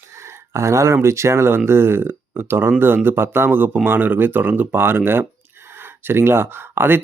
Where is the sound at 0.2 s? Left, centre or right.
Right.